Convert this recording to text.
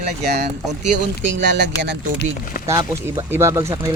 Nila dyan, unti-unting lalagyan ng tubig. Tapos ibabagsak nila.